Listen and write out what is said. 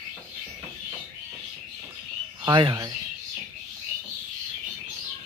हाय हाय।